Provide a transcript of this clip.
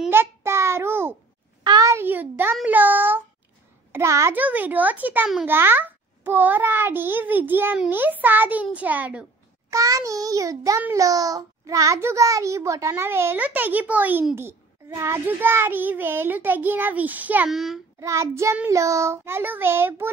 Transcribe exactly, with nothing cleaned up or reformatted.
దండెత్తారు. ఆ యుద్ధంలో రాజు వీరోచితంగా పోరాడి విజయంని సాధించాడు. కానీ యుద్ధంలో రాజుగారి బొటనవేలు తెగిపోయింది. రాజుగారి వేలు తెగిన విషయం రాజ్యంలో నలువైపులా.